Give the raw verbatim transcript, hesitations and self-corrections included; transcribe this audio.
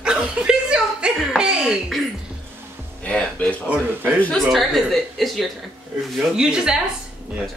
Fix your face. Yeah, baseball. Oh, the baseball. Whose turn is it? It's your turn. It's your You just asked? Yeah.